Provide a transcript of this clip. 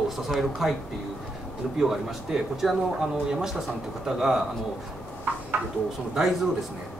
を支える会っていう NPO がありまして、こちらの山下さんという方がその大豆をですね。